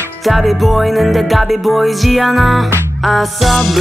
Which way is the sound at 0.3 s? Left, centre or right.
Centre.